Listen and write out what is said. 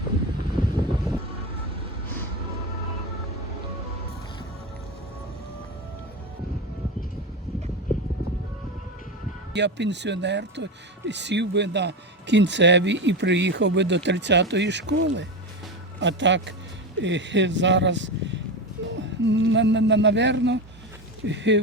Я пенсіонер, то сів би на кінцевій і приїхав би до 30-ї школи. А так зараз, ну, наверно,